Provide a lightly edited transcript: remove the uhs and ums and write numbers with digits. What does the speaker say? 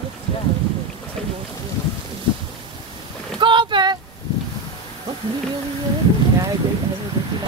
Kopen! Wat nu wil hij hebben? Ja, hij wil dat.